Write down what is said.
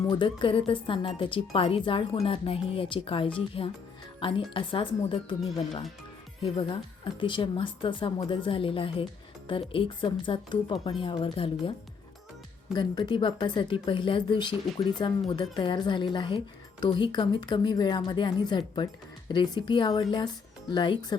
मोदक करत असताना त्याची पारी जाड होणार नाही याची काळजी घ्या आणि असाच मोदक तुम्ही बनवा. हे बघा, अतिशय मस्त असा मोदक झालेला आहे. तर एक चमचा तूप आपण यावर घालूया. गणपती बाप्पासाठी पहिल्याच दिवशी उकडीचा मोदक तयार झालेला आहे, तोही कमीत कमी वेळामध्ये आणि झटपट. रेसिपी आवडल्यास लाईक.